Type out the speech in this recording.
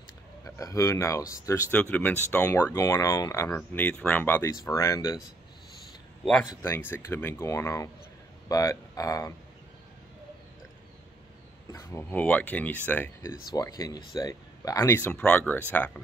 Who knows? There still could have been stonework going on underneath around by these verandas. Lots of things that could have been going on. But what can you say? It's what can you say? But I need some progress happening.